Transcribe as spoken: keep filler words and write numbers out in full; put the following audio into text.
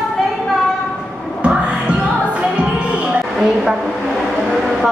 Playback. You almost made me believe. Playback.